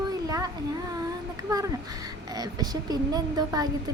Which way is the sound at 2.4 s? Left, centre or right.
Centre.